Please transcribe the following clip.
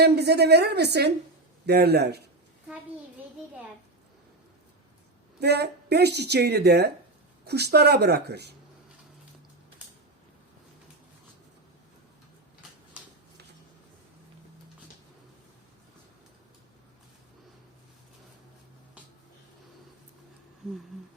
Bize de verir misin? Derler. Tabii veririm. Ve beş çiçeğini de kuşlara bırakır.